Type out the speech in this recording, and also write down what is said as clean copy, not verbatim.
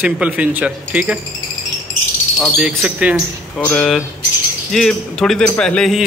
Simple Finch है, ठीक है, आप देख सकते हैं। और ये थोड़ी देर पहले ही